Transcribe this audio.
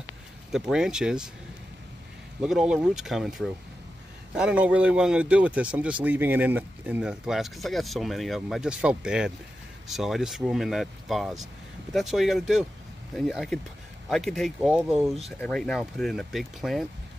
The branches, look at all the roots coming through. I don't know really what I'm going to do with this. I'm just leaving it in the glass because I got so many of them. I just felt bad, so I just threw them in that vase. But that's all you got to do. And I could take all those and right now and put it in a big plant.